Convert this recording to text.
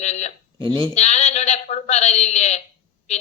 ഇല്ല. ഇനി ഞാൻ എന്നോട് എപ്പോഴും പറയലില്ലേ?